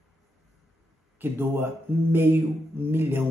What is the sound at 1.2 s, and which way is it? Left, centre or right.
Speech, centre.